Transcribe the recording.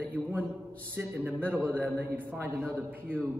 That you wouldn't sit in the middle of them, that you'd find another pew.